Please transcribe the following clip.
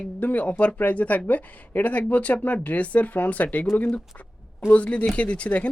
একদমই অফার প্রাইসে থাকবে। এটা থাকবে হচ্ছে আপনার ড্রেসের ফ্রন্ট সাইড। এগুলো কিন্তু ক্লোজলি দেখিয়ে দিচ্ছি, দেখেন।